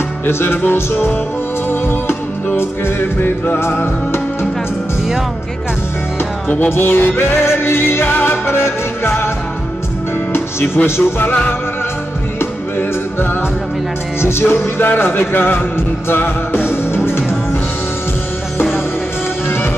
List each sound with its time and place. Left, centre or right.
0.3 s music: left
6.7 s music: left
10.3 s music: left
12.4 s music: left
14.8 s music: left
19.4 s music: left